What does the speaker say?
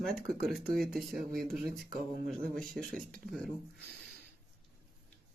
Косметикою користуєтеся ви? Дуже цікаво, можливо, ще щось підберу.